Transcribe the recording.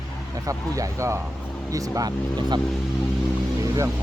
นะครับ ผู้ใหญ่ก็ 20 บาทนะครับ มีเรื่องของ